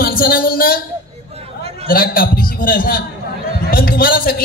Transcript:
माणसांना ना जरा कापरीशी भरस हा, पण तुम्हाला सगळे.